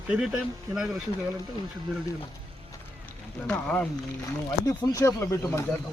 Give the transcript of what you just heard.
Any time inauguration చేయాలంటే we should be ready. నువ్వు అన్ని ఫుల్ షేప్లో పెట్టు, మన చేద్దాం.